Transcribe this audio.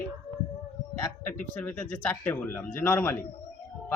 একটা টিপসের ভিতর যে চারটে বললাম যে নর্মালি।